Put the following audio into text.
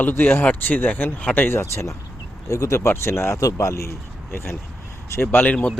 বালু দিয়ে হাঁটছি, দেখেন হাঁটাই যাচ্ছে না, এগুতে পারছি না, এত বালি এখানে। সেই বালির মধ্যে।